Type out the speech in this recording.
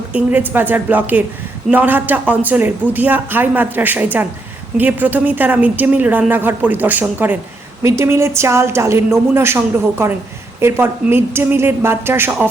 ইংরেজবাজার ব্লকের নরহাট্টা অঞ্চলের বুধিয়া হাই মাদ্রাসায় যান। গিয়ে প্রথমেই তারা mid day meal রান্নাঘর পরিদর্শন করেন। মিড ডে মিলের চাল ডালের নমুনা সংগ্রহ করেন। এরপর মিড ডে মিলের মাদ্রাসা।